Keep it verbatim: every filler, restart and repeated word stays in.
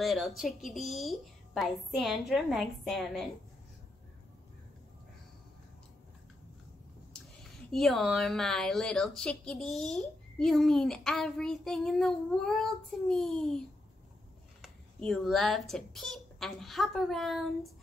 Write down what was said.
Little Chickadee by Sandra Magsamen. You're my little chickadee. You mean everything in the world to me. You love to peep and hop around.